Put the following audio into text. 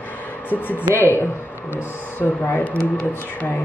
So today, it's so bright. Maybe let's try.